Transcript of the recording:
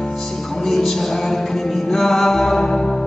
Si comincia a recriminare.